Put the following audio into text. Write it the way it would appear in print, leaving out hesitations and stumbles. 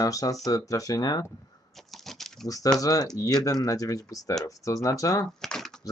Mają szansę trafienia w boosterze 1 na 9 boosterów, co oznacza, że